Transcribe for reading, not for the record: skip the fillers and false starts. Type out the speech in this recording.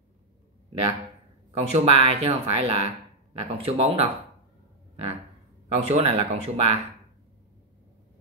Được. Con số 3 chứ không phải là con số 4 đâu. Con số này là con số 3.